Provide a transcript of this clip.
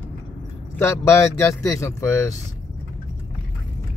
Stop by gas station first.